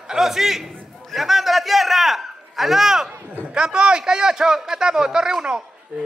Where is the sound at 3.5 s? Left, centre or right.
Centre.